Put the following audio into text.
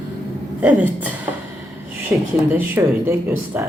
Evet. Şu şekilde şöyle göster.